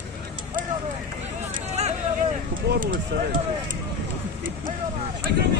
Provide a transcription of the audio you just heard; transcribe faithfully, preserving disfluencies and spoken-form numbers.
Poborili se već.